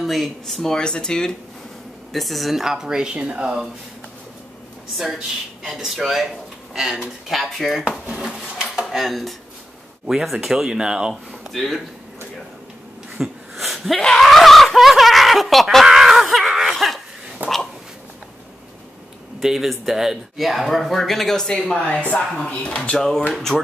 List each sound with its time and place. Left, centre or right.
0.0 s speech: centre
2.1 s speech: centre
4.9 s speech: centre
11.5 s speech: centre
13.2 s chuckle: centre
17.4 s a sound: right
19.4 s speech: centre; by 22.8 s left
22.8 s speech: centre